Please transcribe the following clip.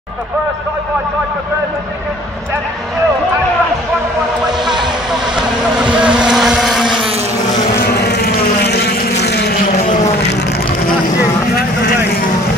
The first side-by-side for third position, and it's still Ashraf trying to find a way past.